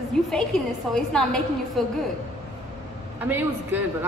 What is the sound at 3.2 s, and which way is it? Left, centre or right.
Speech, centre.